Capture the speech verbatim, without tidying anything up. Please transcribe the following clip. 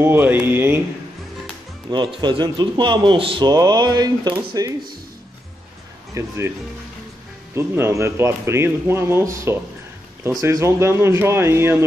Aí, hein? Não, tô fazendo tudo com uma mão só, então vocês... Quer dizer, tudo não, né? Tô abrindo com uma mão só. Então vocês vão dando um joinha no